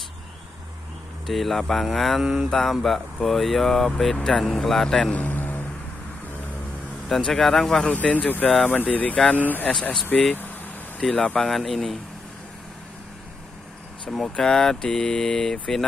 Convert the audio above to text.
Di lapangan Tambak Boyo Pedan Klaten. Dan sekarang Fahrudin juga mendirikan SSB di lapangan ini. Semoga di final.